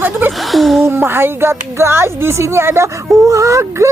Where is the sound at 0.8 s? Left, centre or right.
Right.